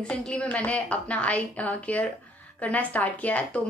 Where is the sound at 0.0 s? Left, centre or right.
Centre.